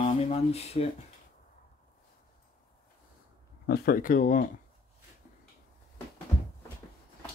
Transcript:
Army man shit. That's pretty cool, that.